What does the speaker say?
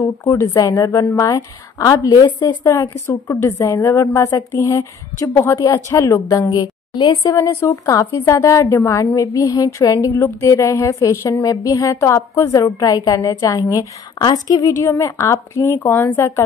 Suit को designer बनवाएं। आप लेस से इस तरह के सूट को डिज़ाइनर बनवा सकती हैं जो बहुत ही अच्छा लुक देंगे। लेस से बने सूट काफ़ी ज़्यादा डिमांड में भी हैं, ट्रेंडिंग लुक दे रहे हैं, फैशन में भी हैं, तो आपको ज़रूर ट्राई करने चाहिए। आज की वीडियो में आपके लिए कौन सा